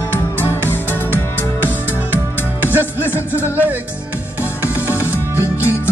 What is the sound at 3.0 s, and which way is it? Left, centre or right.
Music, left.